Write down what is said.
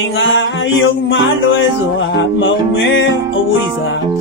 ငါယုံမှားလွဲစွာ မှောင်မဲအဝိဇ္ဇာ။